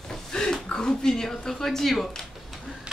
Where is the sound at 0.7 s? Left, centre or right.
Centre.